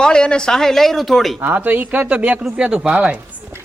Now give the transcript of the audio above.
વાળી અને સહાય લઈ રહ્યું થોડી. હા, તો ઈ કર તો 2 રૂપિયા તું ભાવાય.